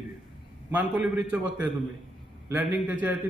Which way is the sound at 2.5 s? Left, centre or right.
Centre.